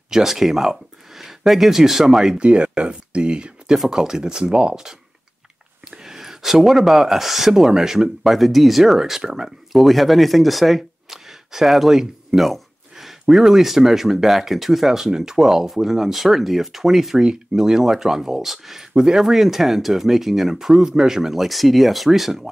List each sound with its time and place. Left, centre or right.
0.1 s speech: centre
2.4 s speech: right
3.7 s speech: centre
9.8 s speech: centre